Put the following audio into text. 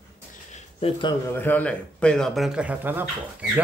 Então, galera, olha aí, Pera Branca já tá na porta. Já.